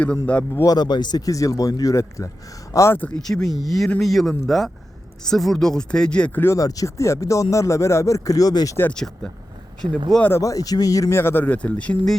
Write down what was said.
Yılında bu arabayı 8 yıl boyunca ürettiler. Artık 2020 yılında 09 TC Clio'lar çıktı ya, bir de onlarla beraber Clio 5'ler çıktı. Şimdi bu araba 2020'ye kadar üretildi. Şimdi